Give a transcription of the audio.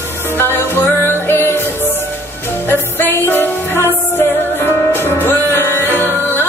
My world is a faded pastel. World.